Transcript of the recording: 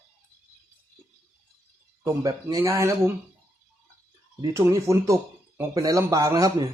ต้มแบบง่ายๆนะผม ดีช่วงนี้ฝนตกออกไปไหนลำบากนะครับนี่